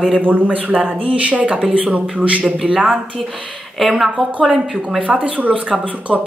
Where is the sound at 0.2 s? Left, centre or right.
Right.